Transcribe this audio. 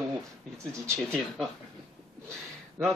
务，你自己决定啊。然后。